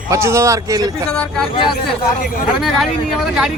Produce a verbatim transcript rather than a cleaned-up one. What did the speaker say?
पच्चीस हजार के। छब्बीस हजार कार के वास्ते घर में गाड़ी नहीं है, मतलब गाड़ी।